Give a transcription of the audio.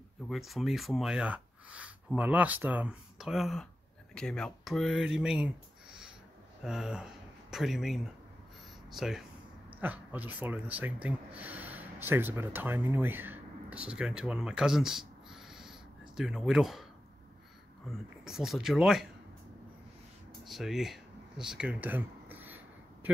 It worked for me for my last taiaha, and it came out pretty mean. Pretty mean. So I'll just follow the same thing. Saves a bit of time anyway. This is going to one of my cousins. He's doing a whittle on the 4th of July. So yeah, this is going to him.